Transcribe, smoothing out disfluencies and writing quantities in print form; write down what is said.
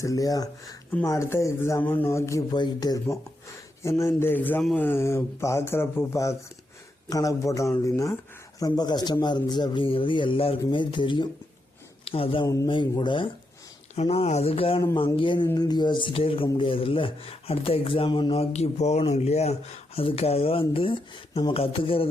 இல்லையா? நம்ம அடுத்த எக்ஸாமை நோக்கி போய்கிட்டே இருப்போம். ஏன்னா இந்த எக்ஸாமு பார்க்குறப்போ கணக்கு போட்டோம் அப்படின்னா ரொம்ப கஷ்டமாக இருந்துச்சு அப்படிங்கிறது எல்லாருக்குமே தெரியும். அதுதான் உண்மையும் கூட. ஆனால் அதுக்காக நம்ம அங்கேயே நின்று யோசிச்சுட்டே இருக்க முடியாதுல்ல. அடுத்த எக்ஸாமை நோக்கி போகணும் இல்லையா? அதுக்காக வந்து நம்ம கற்றுக்கிறது.